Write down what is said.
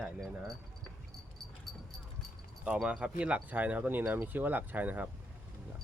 ญ่เลยนะ ต่อมาครับพี่หลักชัยนะครับต้นนี้นะมีชื่อว่าหลักชัยนะครับ